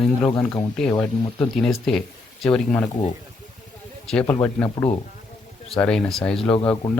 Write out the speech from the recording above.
ఇందులో కనుక ఉంటే వాటిని మొత్తం తినేస్తే చివరికి మనకు చేపలు పట్టినప్పుడు సరైన సైజులో కాకుండా.